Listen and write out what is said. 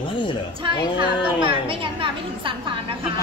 เลยเหรอ ใช่ค่ะ ต้องมาไม่งั้นมาไม่ถึงซานฟรานนะคะ